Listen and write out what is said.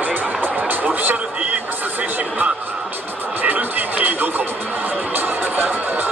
オフィシャル DX 推進パートナー NTT ドコモ。